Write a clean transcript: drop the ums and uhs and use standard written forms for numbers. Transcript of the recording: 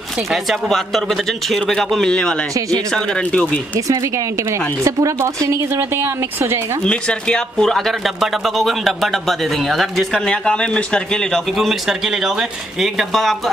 ऐसे आपको 72 रुपए दर्जन, 6 रुपए का आपको मिलने वाला है। 1 साल गारंटी होगी, इसमें भी गारंटी मिलेगी। हाँ। सर पूरा बॉक्स लेने की जरूरत है या मिक्स हो जाएगा? मिक्स करके आप पूरा, अगर डब्बा डब्बा कहोगे हम डब्बा डब्बा दे देंगे। अगर जिसका नया काम है मिक्स करके ले जाओ, क्योंकि मिक्स करके ले जाओगे एक डब्बा आपका।